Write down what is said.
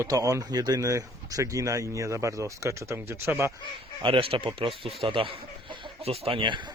To on jedyny przegina i nie za bardzo skacze tam, gdzie trzeba, a reszta po prostu stada zostanie.